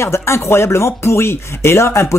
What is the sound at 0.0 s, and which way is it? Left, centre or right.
Speech, left.